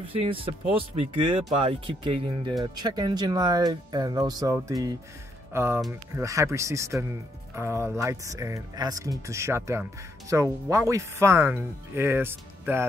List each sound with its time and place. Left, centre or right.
0.0 s speech: right